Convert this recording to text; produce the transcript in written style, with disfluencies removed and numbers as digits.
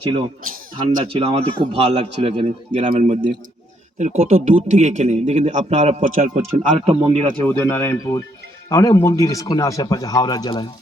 ছিল, ঠান্ডা ছিল, আমাদের খুব ভালো লাগছিল এখানে গ্রামের মধ্যে। তাহলে কত দূর থেকে এখানে দেখেন আপনারা প্রচার করছেন। আর একটা মন্দির আছে উদয়নারায়ণপুর, অনেক মন্দির ইস্কনের আশেপাশে হাওড়া জেলায়।